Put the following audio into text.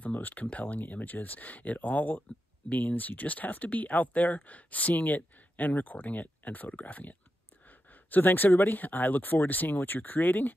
The most compelling images. It all means you just have to be out there seeing it and recording it and photographing it. So thanks, everybody. I look forward to seeing what you're creating.